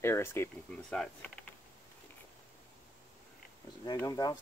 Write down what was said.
air escaping from the sides. Where's the daggum valve?